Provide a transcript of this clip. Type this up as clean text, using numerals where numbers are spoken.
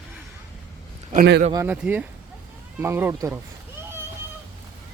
અને રવાના થઈએ માંગરોળ તરફ.